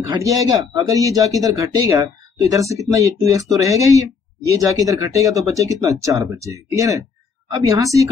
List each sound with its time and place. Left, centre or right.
0.1 s speech: centre